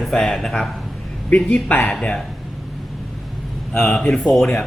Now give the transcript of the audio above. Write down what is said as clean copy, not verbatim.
แฟนนะครับ บิน 28 เนี่ยPenfolds เนี่ย